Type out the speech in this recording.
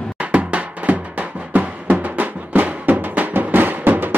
(no speech)